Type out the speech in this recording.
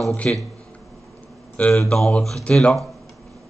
Invoquer dans recruter là.